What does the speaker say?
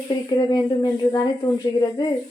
பிரிக்கிற வேண்டும் என்றுதானே தோன்றுகிறது.